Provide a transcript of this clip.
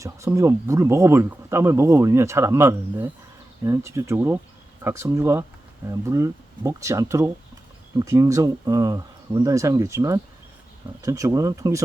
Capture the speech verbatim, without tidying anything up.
섬유가 물을 먹어버리고 땀을 먹어버리면 잘 안 마르는데 얘는 직접적으로 각 섬유가 물을 먹지 않도록 좀 기능성 어, 원단이 사용됐지만 어, 전체적으로는 통기성.